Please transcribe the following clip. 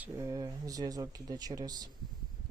Зв'язок іде через.